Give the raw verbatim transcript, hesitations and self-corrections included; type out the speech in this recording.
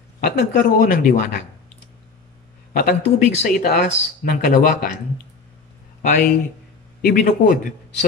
At nagkaroon ng liwanag. At ang tubig sa itaas ng kalawakan ay ibinukod sa